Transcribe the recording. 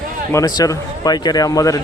বানেশ্বর পাইকারি আমাদের।